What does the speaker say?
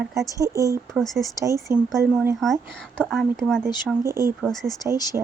কাছে এই প্রসেসটাই সিম্পল মনে হয়, তো আমি তোমাদের সঙ্গে এই প্রসেসটাই শেয়ার।